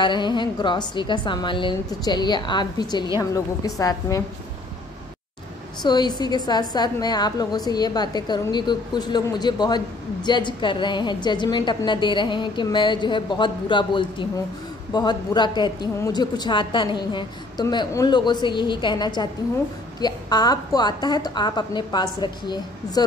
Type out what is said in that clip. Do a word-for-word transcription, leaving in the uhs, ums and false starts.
रहे हैं ग्रॉसरी का सामान लेने, तो चलिए आप भी चलिए हम लोगों के साथ में। सो, इसी के साथ साथ मैं आप लोगों से ये बातें करूंगी कि कुछ लोग मुझे बहुत जज कर रहे हैं, जजमेंट अपना दे रहे हैं कि मैं जो है बहुत बुरा बोलती हूँ, बहुत बुरा कहती हूँ, मुझे कुछ आता नहीं है। तो मैं उन लोगों से यही कहना चाहती हूँ कि आपको आता है तो आप अपने पास रखिए। ज़रूर।